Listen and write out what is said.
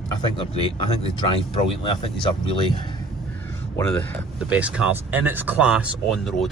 I think they're great. I think they drive brilliantly. I think these are really one of the best cars in its class on the road.